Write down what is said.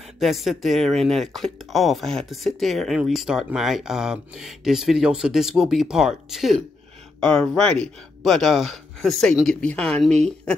That sit there and that clicked off. I had to sit there and restart my this video. So this will be part two. Alrighty. But Satan, get behind me.